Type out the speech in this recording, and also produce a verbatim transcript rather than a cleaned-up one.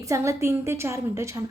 चांगलं तीन ते चार मिनटं छान.